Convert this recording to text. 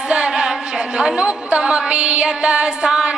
रक्षतु। अनुक्तमपि यतः।